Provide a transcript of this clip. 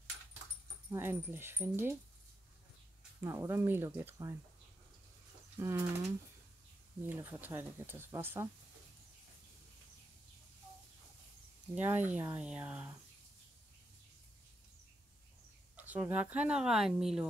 Na endlich, Findy. Na, oder Milo geht rein. Mhm. Milo verteidigt das Wasser. Ja, ja, ja. Soll gar keiner rein, Milo.